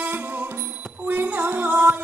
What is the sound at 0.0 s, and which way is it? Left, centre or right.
Music, right.